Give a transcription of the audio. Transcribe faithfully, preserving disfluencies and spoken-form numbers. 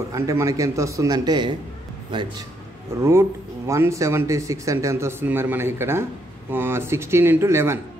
అంటే మనకి ఎంత వస్తుందంటే right root one seventy six అంటే ఎంత వస్తుంది మరి మనకి ఇక్కడ sixteen into eleven.